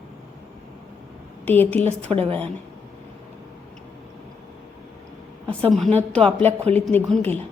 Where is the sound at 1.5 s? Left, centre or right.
Centre.